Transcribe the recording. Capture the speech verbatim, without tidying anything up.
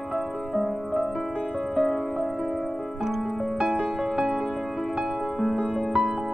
(no speech)